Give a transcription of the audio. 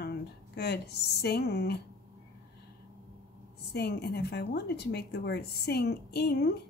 Good. Sing. Sing. And if I wanted to make the word singing,